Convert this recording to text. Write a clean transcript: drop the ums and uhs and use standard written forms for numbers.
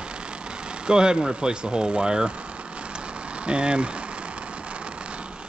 Go ahead and replace the whole wire. And